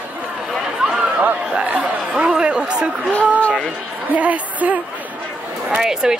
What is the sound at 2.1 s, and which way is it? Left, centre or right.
Speech, centre.